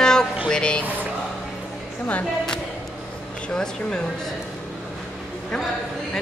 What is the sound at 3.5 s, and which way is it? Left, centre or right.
Speech, centre.